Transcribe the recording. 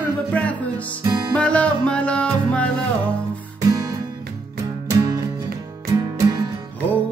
Breathless, my love, my love, my love.